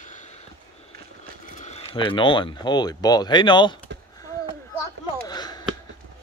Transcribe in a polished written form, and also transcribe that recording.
Look at Nolan. Holy balls. Hey, Noel. Holy guacamole.